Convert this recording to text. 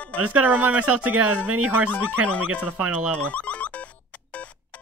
I just gotta remind myself to get as many hearts as we can when we get to the final level.